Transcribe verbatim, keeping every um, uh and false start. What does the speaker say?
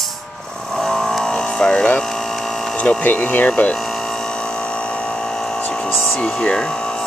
Fire it up. There's no paint in here, but as you can see here,